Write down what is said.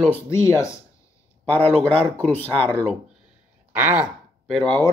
Los días para lograr cruzarlo. Ah, pero ahora.